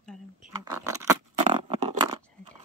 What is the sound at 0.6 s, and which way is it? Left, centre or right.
Patter, centre.